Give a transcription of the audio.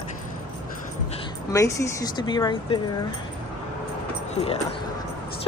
Macy's used to be right there. Yeah.